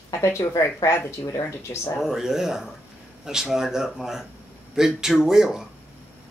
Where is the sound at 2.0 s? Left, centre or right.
Centre.